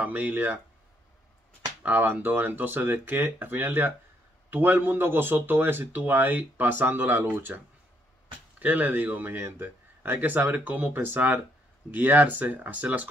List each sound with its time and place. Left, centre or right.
0.0 s a man's voice: right
1.8 s a man's voice: right